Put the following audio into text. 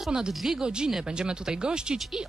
Ponad 2 godziny będziemy tutaj gościć i